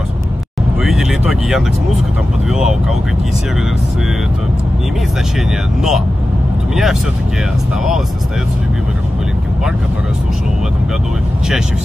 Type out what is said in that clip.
Вы видели итоги, Яндекс.Музыка там подвела, у кого какие сервисы, это не имеет значения, но вот у меня все-таки оставалась, остается любимая группа Linkin Park, которую я слушал в этом году чаще.